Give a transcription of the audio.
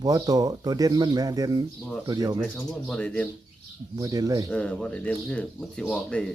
บ่ตัวเด่นมันแหมเด่นตัวเดียวไหม เลขคำนวณบ่ได้เด่น บ่เด่นเลย เออบ่ได้เด่นคือมันสิออกได้